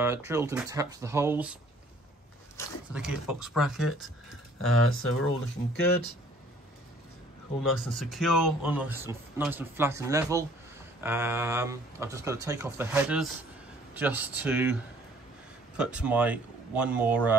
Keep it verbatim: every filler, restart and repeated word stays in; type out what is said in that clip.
Uh, drilled and tapped the holes for the gearbox bracket, uh, so we're all looking good, all nice and secure, all nice and nice and flat and level. Um, I've just got to take off the headers just to put my one more uh,